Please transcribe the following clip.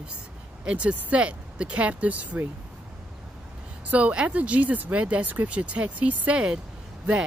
And to set the captives free. So after Jesus read that scripture text, he said that.